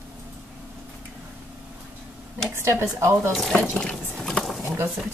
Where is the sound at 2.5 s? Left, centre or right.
Right.